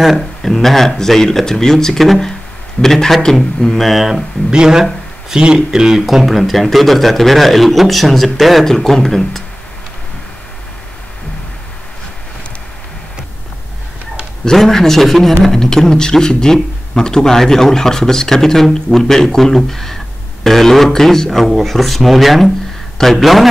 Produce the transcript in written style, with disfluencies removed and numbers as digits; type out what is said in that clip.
انها زي ال attributes كده بنتحكم بيها في ال component، يعني تقدر تعتبرها ال options بتاعه ال component. زي ما إحنا شايفين هنا ان كلمة شريف الديب مكتوبة عادي، أول حرف بس capital والباقي كله lower case أو حروف سمول يعني. طيب لو أنا